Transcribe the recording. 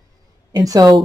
And so